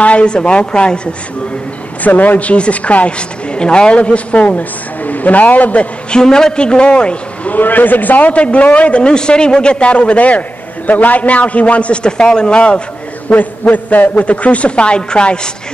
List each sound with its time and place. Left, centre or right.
0.0 s a man's voice: left
2.0 s a woman's voice: left
6.0 s a man's voice: centre
7.5 s a woman's voice: left
12.0 s a man's voice: left
13.3 s a woman's voice: left